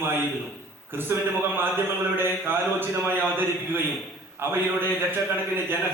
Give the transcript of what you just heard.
ആയിരുന്നു. ക്രിസ്തുവിന്റെ മുഖം മാധ്യമങ്ങളിലൂടെ കാലോചിതമായി അവതരിപ്പിക്കുകയും അവയിലൂടെ ലക്ഷക്കണക്കിന് ജന